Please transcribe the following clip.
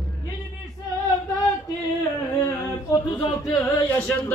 Yeni bir sevda ettim 36 yaşında.